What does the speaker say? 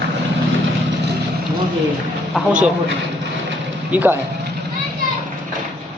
આ શું છે? ઈ કાંઈ?